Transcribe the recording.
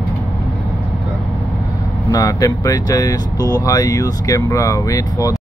Nah, temperature is too high, use camera, wait for.